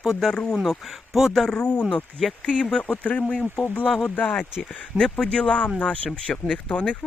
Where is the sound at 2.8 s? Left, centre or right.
Left.